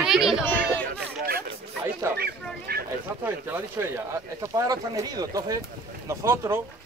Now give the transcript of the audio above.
Ahí está. Exactamente, lo ha dicho ella. Estos pájaros están heridos, entonces nosotros.